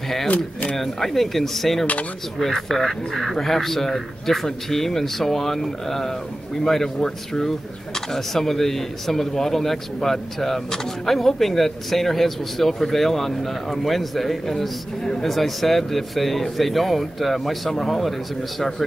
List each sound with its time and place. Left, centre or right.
0.7 s speech: centre